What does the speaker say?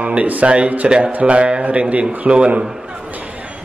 និស័យជ្រះថ្លារៀងៗខ្លួន។